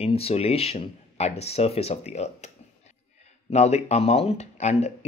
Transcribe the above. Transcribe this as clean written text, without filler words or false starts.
Insolation at the surface of the earth. Now the amount and the